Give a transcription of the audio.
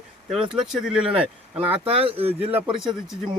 त्यावेळेस लक्ष दिलेलं नाही. आणि आता जिल्हा परिषदेची जी